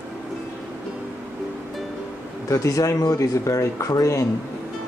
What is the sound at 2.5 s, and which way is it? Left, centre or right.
Speech, left.